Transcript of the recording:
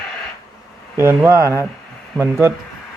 เป็นว่านะ มันก็